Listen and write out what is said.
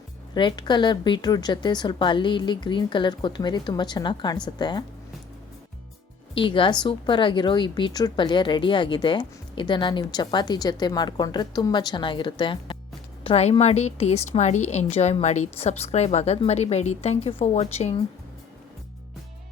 Red colour beetroot ಜೊತೆ ಸ್ವಲ್ಪ ಅಲ್ಲಿ ಇಲ್ಲಿ ಗ್ರೀನ್ ಕಲರ್ ಕೊತ್ತಂಬರಿ ತುಂಬ ಚೆನ್ನಾಗಿ ಕಾಣಿಸುತ್ತೆ. ಈಗ ಸೂಪರಾಗಿರೋ ಈ ಬೀಟ್ರೂಟ್ ಪಲ್ಯ ರೆಡಿಯಾಗಿದೆ. ಇದನ್ನು ನೀವು ಚಪಾತಿ ಜೊತೆ ಮಾಡಿಕೊಂಡ್ರೆ ತುಂಬ ಚೆನ್ನಾಗಿರುತ್ತೆ. ಟ್ರೈ ಮಾಡಿ, ಟೇಸ್ಟ್ ಮಾಡಿ, ಎಂಜಾಯ್ ಮಾಡಿ. ಸಬ್ಸ್ಕ್ರೈಬ್ ಆಗೋದು ಮರಿಬೇಡಿ. Thank you for watching.